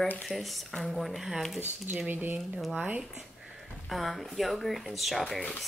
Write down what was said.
Breakfast, I'm going to have this Jimmy Dean Delight, yogurt and strawberries.